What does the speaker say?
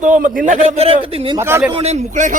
ಮತ್ತೆ ನಿನ್ನ ಕರೆಯಾಕತ್ತಿ, ನಿನ್ ಕಾರ್ಡ್ ತಗೊಂಡ್ ಏನ್ ಮುಕ್ಳೆ.